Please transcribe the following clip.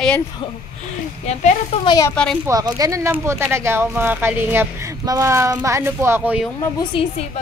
Ayan po. Yan, pero tumaya pa rin po ako. Ganun lang po talaga ako, mga kalingap. Maano po ako, yung mabusisi.